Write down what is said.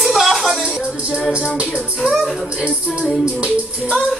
Honey. Tell the judge I'm guilty of instilling you with him.